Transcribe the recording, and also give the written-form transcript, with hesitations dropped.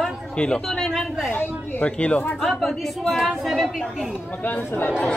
Kilo. Ito 900. Per kilo. Opo, this one 750. Magkano sa lahat?